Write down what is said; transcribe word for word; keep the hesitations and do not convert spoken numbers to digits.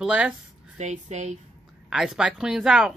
Blessed. Stay safe. I Spy Queens out.